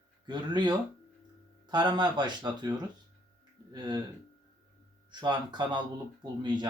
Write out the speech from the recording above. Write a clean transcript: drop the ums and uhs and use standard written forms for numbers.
Görülüyor. Tarama başlatıyoruz. Şu an kanal bulup bulmayacağım.